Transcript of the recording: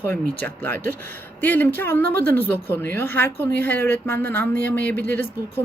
Koymayacaklardır. Diyelim ki anlamadınız o konuyu. Her konuyu her öğretmenden anlayamayabiliriz. Bu konu